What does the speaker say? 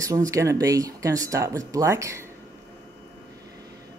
This one's going to start with black.